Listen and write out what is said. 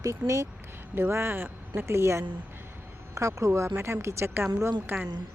ปิกนิก หรือว่านักเรียน ครอบครัวมาทำกิจกรรมร่วมกัน